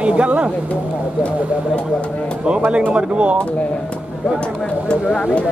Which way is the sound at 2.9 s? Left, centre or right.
Right.